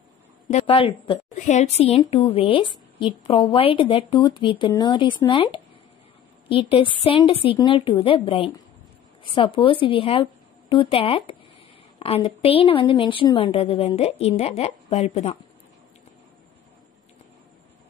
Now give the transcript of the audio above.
The pulp helps in two ways. It provides the tooth with nourishment. It sends signal to the brain. Suppose we have toothache, அந்த பெயினை வந்து mention பண்ணுறது வந்து இந்த bulb தான்.